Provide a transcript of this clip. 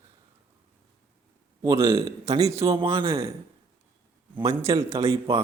ஒரு தனித்துவமான மஞ்சள் தலைப்பாக.